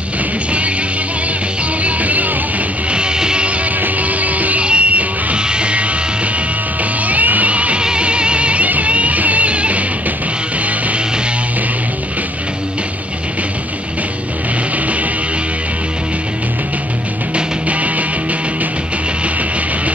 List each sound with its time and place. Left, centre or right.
1.8 s music: right
2.9 s music: right
3.8 s music: right
6.8 s music: right
17.6 s music: right